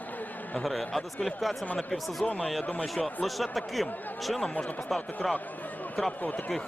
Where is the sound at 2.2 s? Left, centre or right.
Left.